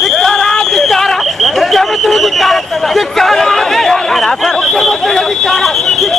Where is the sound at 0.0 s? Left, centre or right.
Centre.